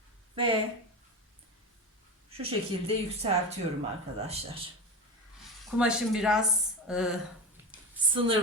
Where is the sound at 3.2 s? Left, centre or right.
Centre.